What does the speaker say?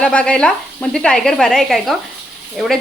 बघायला. म्हणजे टायगर बरा आहे काय ग एवढे.